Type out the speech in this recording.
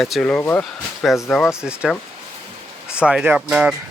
ছিল প্যাচ দেওয়া সিস্টেম। সাইডে আপনার।